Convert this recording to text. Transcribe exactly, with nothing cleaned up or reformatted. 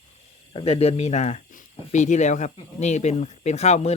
ตั้งแต่เดือนมีนาปีที่แล้วครับ นี่เป็นเป็นข้าวมื้อ